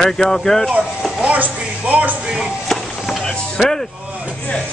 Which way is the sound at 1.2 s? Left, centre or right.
Right.